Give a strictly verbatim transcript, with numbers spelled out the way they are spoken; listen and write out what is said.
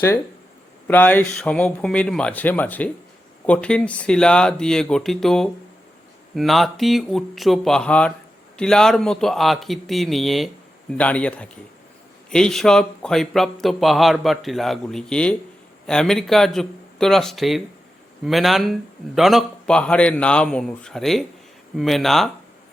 প্রায় সমভূমির মাঝে মাঝে কঠিন শিলা দিয়ে গঠিত নাতি উচ্চ পাহাড় টিলার মতো আকৃতি নিয়ে দাঁড়িয়ে থাকে। এইসব ক্ষয়প্রাপ্ত পাহাড় বা টিলাগুলিকে আমেরিকা যুক্তরাষ্ট্রের মেনানডনক পাহাড়ের নাম অনুসারে মেনা।